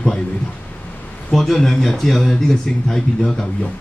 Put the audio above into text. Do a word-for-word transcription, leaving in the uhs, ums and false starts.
櫃裏頭。過咗兩日之後咧，呢個聖體變咗一嚿肉。